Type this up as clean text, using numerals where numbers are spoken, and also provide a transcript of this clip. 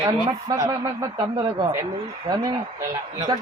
อันมัดจำเท่าไหร่ก่อน 100,000 100,000 นั่นละ จัก